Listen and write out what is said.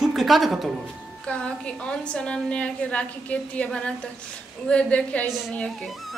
छुप के का देखत हो? कहा कि अन सनन्या के राखी के तिया बनाता, उहे देखे आई जनिया के।